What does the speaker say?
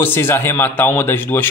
Vocês arrematar uma das duas.